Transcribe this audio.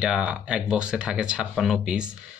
এটা এক বক্সে থাকে 56 পিস।